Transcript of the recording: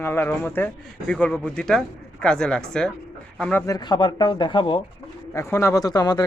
আল্লাহর রহমতে বিকল্প বুদ্ধিটা কাজে লাগছে। আমরা আপনার খাবারটাও দেখাবো। এখন আপাতত আমাদের।